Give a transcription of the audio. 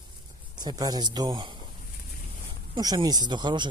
Цей перець до. Ну, ще місяць до хороших.